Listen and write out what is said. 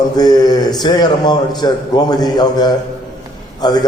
வந்து சேகரமாக நடித்த கோமதி அவங்க, அதுக்கு.